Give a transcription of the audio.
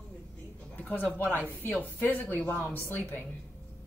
Because of what I feel physically while I'm sleeping.